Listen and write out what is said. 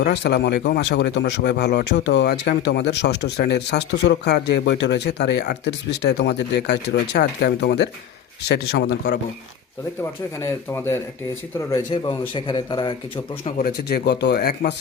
আসসালামু আলাইকুম। আশা করি তোমরা সবাই ভালো আছো। তো আজকে আমি তোমাদের ষষ্ঠ শ্রেণীর স্বাস্থ্য সুরক্ষা যে বইটি রয়েছে তার এই 38 পৃষ্ঠায় তোমাদের যে কাজটি রয়েছে আজকে আমি তোমাদের সেটি সমাধান করাবো। তো দেখতে পাচ্ছ এখানে তোমাদের একটি চিত্র রয়েছে এবং সেখানে তারা কিছু প্রশ্ন করেছে যে গত এক মাস।